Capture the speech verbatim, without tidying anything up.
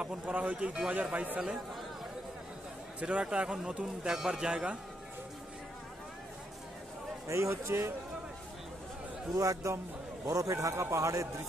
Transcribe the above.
স্থাপন করা হয়েছে এই দু হাজার বাইশ সালে। সেটাও একটা এখন নতুন দেখবার জায়গা। এই হচ্ছে পুরো একদম বরফে ঢাকা পাহাড়ের দৃশ্য।